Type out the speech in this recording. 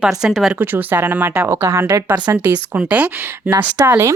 వరకు చూసారనమాట. ఒక 100% తీసుకుంటే నష్టాలే.